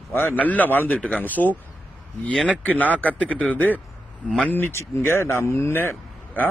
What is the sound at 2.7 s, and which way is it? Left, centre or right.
A man's voice, left.